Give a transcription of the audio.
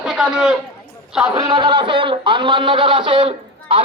ठिकाणी शास्त्रीनगर असेल, हनुमाननगर असेल.